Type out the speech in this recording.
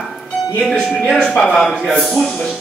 E entre as primeiras palavras e as últimas,